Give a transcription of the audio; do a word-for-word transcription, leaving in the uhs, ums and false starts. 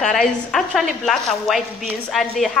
It's actually black and white beans, and they have.